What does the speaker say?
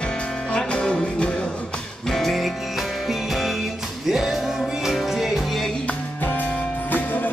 I know we will. We may eat beans every day. We're gonna